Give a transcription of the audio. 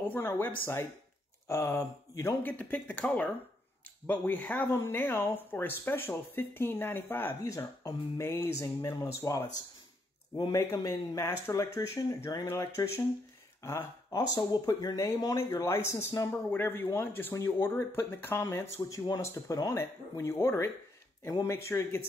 Over on our website, you don't get to pick the color, but we have them now for a special $15.95. These are amazing minimalist wallets. We'll make them in Master Electrician, Journeyman Electrician. Also, we'll put your name on it, your license number, whatever you want. Just when you order it, put in the comments what you want us to put on it when you order it, and we'll make sure it gets